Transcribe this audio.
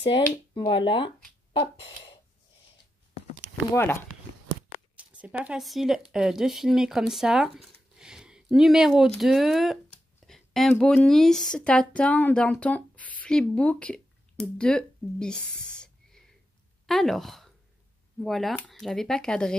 Voilà, hop, voilà. C'est pas facile de filmer comme ça. Numéro 2, un bonus t'attend dans ton flipbook de bis. Alors, voilà, j'avais pas cadré.